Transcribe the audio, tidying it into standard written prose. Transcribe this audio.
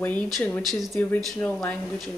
Norwegian, which is the original language in